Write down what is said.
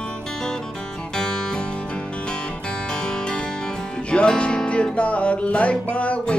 The judge, he did not like my way.